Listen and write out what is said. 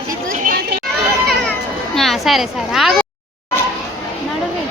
సరే సరే, ఆగు. నడువు.